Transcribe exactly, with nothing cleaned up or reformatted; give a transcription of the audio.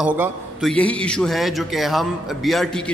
होगा। तो यही इशू है जो कि हम B R T की।